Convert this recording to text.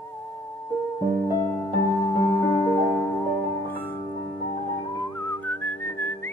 (no speech)